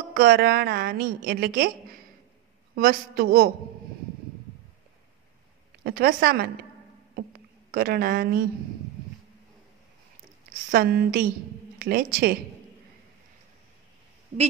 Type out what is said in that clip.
ઉપકરણાની એટલે કે વસ્તુઓ અથવા સામાન્ય. ઉપકરણાની સંતિ એટલે છે.